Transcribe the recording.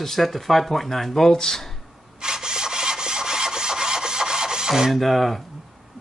It's set to 5.9 volts, and